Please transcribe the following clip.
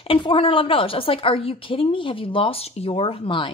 And $411. I was like, are you kidding me? Have you lost your mind?